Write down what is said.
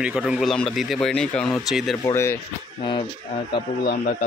কটনগুলো আমরা দিতে পারিনি, কারণ হচ্ছে ঈদের পরে কাপড়গুলো আমরা।